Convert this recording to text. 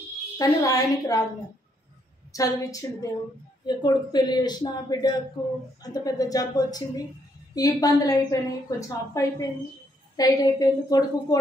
కానీ రాయనికి రాదు. నాకు చదివించిండు దేవుడు. ఏ కొడుకు పెళ్లి చేసిన బిడ్డకు అంత పెద్ద జబ్బు వచ్చింది, ఈ ఇబ్బందులు అయిపోయినాయి, కొంచెం అప్పు అయిపోయింది, టైట్ అయిపోయింది. కొడుకు.